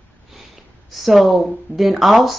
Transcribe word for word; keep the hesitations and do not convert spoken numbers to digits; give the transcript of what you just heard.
So then also.